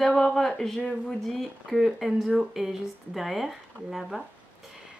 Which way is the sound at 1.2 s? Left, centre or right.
Centre.